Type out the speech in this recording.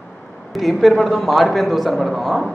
ఏం పేరు పెడదాం? మాడిపోయిన దోశ అని పెడదామా?